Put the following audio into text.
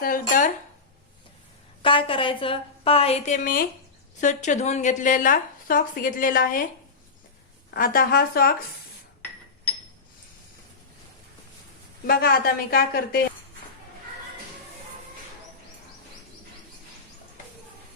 असेल तर काय करायचं पहा, इथे मी स्वच्छ धुवून घेतलेला सॉक्स घेतलेला आहे. आता हा सॉक्स बघा, आता मी काय करते.